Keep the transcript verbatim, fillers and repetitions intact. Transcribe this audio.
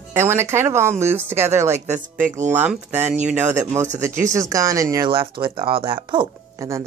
And when it kind of all moves together like this big lump, then you know that most of the juice is gone and you're left with all that pulp. And then